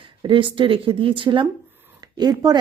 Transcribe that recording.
রেস্টে রেখে দিয়েছিলাম। এরপর।